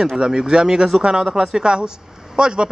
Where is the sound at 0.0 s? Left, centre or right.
Centre.